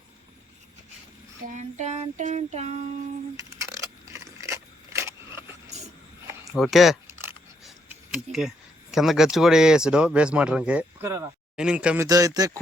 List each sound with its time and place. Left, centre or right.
1.5 s child singing: centre
4.1 s a sound: centre
8.1 s speech: centre